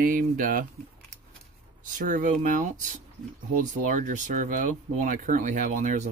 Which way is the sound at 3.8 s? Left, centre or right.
Right.